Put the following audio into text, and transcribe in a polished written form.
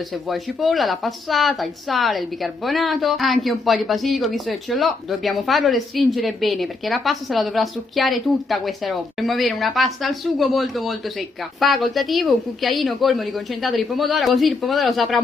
Se vuoi cipolla, la passata, il sale, il bicarbonato, anche un po' di basilico visto che ce l'ho. Dobbiamo farlo restringere bene perché la pasta se la dovrà succhiare tutta questa roba. Dobbiamo avere una pasta al sugo molto molto secca. Facoltativo un cucchiaino colmo di concentrato di pomodoro, così il pomodoro saprà